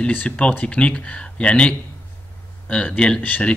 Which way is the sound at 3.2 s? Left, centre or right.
Left.